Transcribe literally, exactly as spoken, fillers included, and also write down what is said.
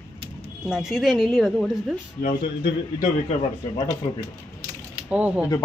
Nice. ಇದೇನು ಇಲ್ಲಿರೋದು? What is this? ಯಾವುದು? ಇದು ಇದು wicker water water proof ಇದು. ಓಹೋ. ಇದು.